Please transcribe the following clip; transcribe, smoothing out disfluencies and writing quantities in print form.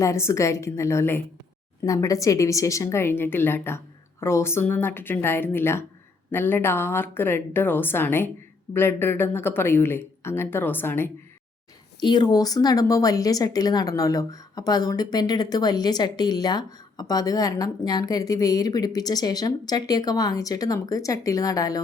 എല്ലാവരും സുഖമായിരിക്കുന്നല്ലോ അല്ലേ? നമ്മുടെ ചെടി വിശേഷം കഴിഞ്ഞിട്ടില്ല കേട്ടോ. റോസൊന്നും നട്ടിട്ടുണ്ടായിരുന്നില്ല. നല്ല ഡാർക്ക് റെഡ് റോസാണേ, ബ്ലഡ് റെഡ് എന്നൊക്കെ പറയൂലേ, അങ്ങനത്തെ റോസാണേ. ഈ റോസ് നടുമ്പോൾ വലിയ ചട്ടിയിൽ നടണമല്ലോ. അപ്പോൾ അതുകൊണ്ട് ഇപ്പം എന്റെ അടുത്ത് വലിയ ചട്ടിയില്ല. അപ്പോൾ അത് കാരണം ഞാൻ കരുതി വേര് പിടിപ്പിച്ച ശേഷം ചട്ടിയൊക്കെ വാങ്ങിച്ചിട്ട് നമുക്ക് ചട്ടിയിൽ നടാമല്ലോ.